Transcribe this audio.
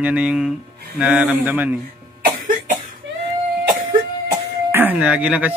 Niya na yung nararamdaman eh. Lagi lang kasi.